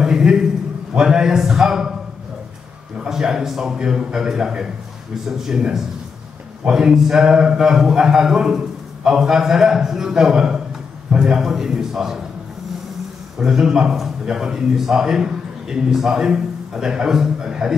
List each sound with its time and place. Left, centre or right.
0.0 s a sound: centre
0.9 s a man's voice: centre
3.0 s a man's voice: centre
13.4 s a man's voice: centre